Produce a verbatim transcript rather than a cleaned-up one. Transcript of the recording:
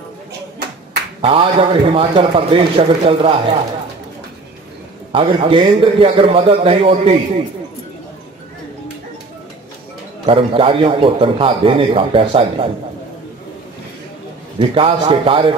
आज अगर हिमाचल प्रदेश अगर चल रहा है, अगर केंद्र की अगर मदद नहीं होती, कर्मचारियों को तनख्वाह देने का पैसा नहीं, विकास के कार्य।